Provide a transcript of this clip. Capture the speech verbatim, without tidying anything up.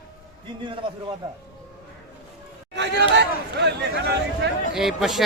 এই পাশে।